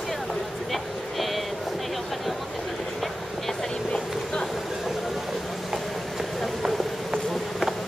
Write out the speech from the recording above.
シエナの町で、大変お金を持ってたですね、サリンベイツと。